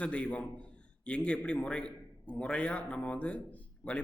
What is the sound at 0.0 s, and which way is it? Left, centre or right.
Speech, centre.